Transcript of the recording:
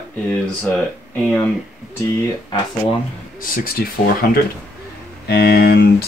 Is AMD Athlon 6400, and